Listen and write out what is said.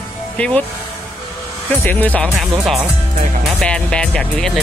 พี่วุฒิ เครื่องเสียงมือสอง302 ใช่ครับ นะแบรนด์จาก US เลย